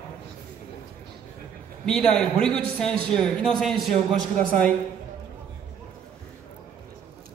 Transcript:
B 台堀口選手、井野選手お越しください。